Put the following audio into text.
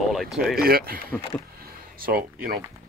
All I'd say. Yeah. So, you know,